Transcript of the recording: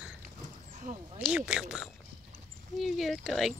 Oh, what do you think? You look like.